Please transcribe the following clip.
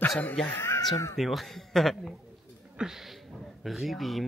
Ja, thumbnail. Ruby.